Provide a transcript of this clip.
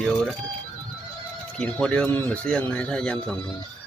เดียวนะ กิ๋นคนเดียวมันบ่เสี้ยงไง ถ้ายำสองถุง